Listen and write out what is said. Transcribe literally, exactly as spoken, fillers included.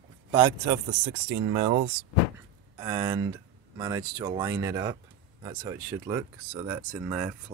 Backed off the sixteen mils and managed to align it up. That's how it should look. So that's in there.